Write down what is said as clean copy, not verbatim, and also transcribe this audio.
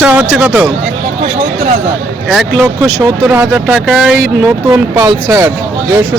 হচ্ছে কত? 1,70,000। 1,70,000 টাকায় নতুন পালসার।